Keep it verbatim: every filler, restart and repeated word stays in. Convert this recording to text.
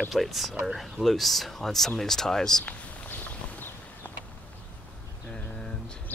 Plates are loose on some of these ties. And